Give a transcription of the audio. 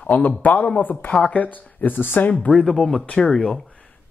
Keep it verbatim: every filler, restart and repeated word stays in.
On the bottom of the pockets is the same breathable material.